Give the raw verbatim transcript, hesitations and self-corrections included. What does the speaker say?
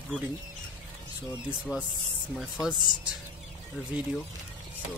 Brooding. So this was my first video. So.